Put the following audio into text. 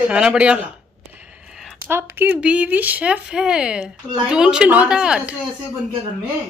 खाना बढ़िया। आपकी बीवी शेफ है, don't you know that? ऐसे बन गया घर में।